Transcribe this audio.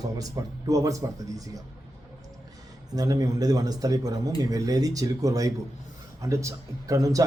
Hours 2 hours పడుతుంది ఈజీగా. ఎందుకంటే మేము ఉండేది వనస్థలిపురము, మేము వెళ్ళేది చిలుకూరు వైపు. అంటే ఇక్కడ నుంచి